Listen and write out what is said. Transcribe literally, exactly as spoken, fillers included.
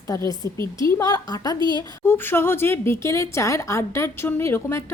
Recipe. ডিম আর আটা দিয়ে খুব সহজে বিকেলে চায়ের আড্ডার জন্য এরকম একটা।